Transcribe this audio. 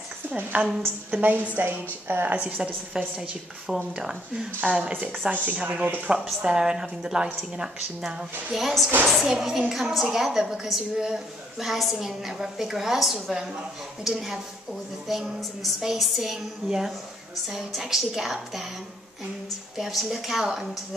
Excellent. And the main stage, as you've said, is the first stage you've performed on. Is it exciting having all the props there and having the lighting in action now? Yeah, it's great to see everything come together because we were rehearsing in a big rehearsal room. We didn't have all the things and the spacing. Yeah. So to actually get up there and be able to look out onto